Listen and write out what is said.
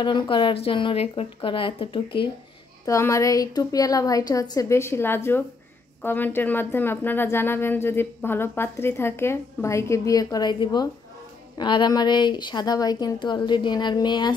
স্মরণ করার জন্য রেকর্ড করা এতটুকুই। তো আমার এই টুপিওয়ালা ভাইটা হচ্ছে বেশি লাজুক। কমেন্টের মাধ্যমে আপনারা জানাবেন যদি ভালো পাত্রী থাকে ভাইকে বিয়ে করাই দিব। আর আমার এই সাদা ভাই কিন্তু অলরেডি এনার মেয়ে।